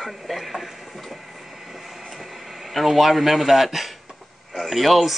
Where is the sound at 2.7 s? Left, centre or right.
Centre.